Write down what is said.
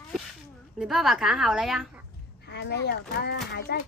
你爸爸砍好了呀？还没有，他还在。